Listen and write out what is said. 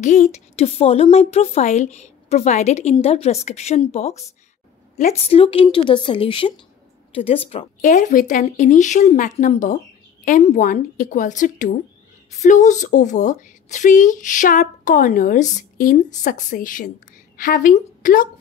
Forget to follow my profile provided in the description box. Let's look into the solution to this problem. Air with an initial Mach number m1 equals to 2 flows over three sharp corners in succession, having clockwise.